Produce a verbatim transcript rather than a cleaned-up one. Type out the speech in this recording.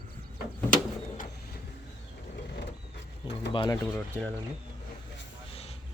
Bonnet కూడా original ఉంది.